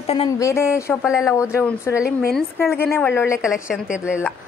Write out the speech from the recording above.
ಮತ್ತು ನಾನು ಬೇರೆ ಶಾಪಲ್ಲೆಲ್ಲ ಹೋದರೆ ಹುಣಸೂರಲ್ಲಿ ಮೆನ್ಸ್ಗಳಿಗೇ ಒಳ್ಳೊಳ್ಳೆ ಕಲೆಕ್ಷನ್ಸ್ ಇರಲಿಲ್ಲ.